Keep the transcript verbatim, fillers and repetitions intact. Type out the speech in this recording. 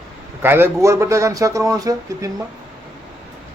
કાલે ગુવાર બટાકાનું શાક કરવાનું છે ટિફિનમાં.